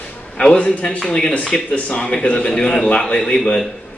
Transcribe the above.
I was intentionally going to skip this song because I've been doing it a lot lately, but